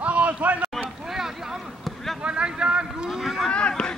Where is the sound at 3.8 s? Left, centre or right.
Left.